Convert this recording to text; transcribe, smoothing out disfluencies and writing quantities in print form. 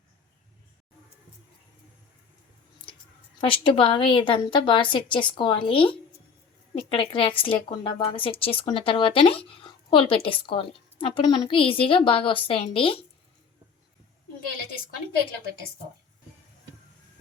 First బాగా ఇదంతా బాగా సెట్ చేసుకోవాలి. ఇక్కడ క్రాక్స్ లేకుండా బాగా సెట్ చేసుకున్న తర్వాతనే హోల్ పెట్టేసుకోవాలి. అప్పుడు మనకు ఈజీగా బాగా వస్తాయండి. ఇంకా ఇలా తీసుకొని ప్లేట్లో పెట్టేసుకోవాలి.